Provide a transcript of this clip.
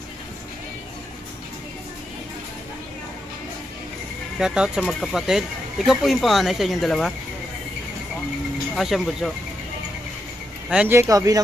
Shout out sa magkapatid. Ikaw po yung panganay sa inyong dalawa? Ah, siyang bunso. Ayan, Jake, oh,